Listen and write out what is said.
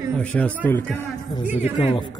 А сейчас только развлекаловка.